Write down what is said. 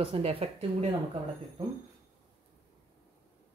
Effect കൂടി നമുക്കവിടെ കിട്ടും.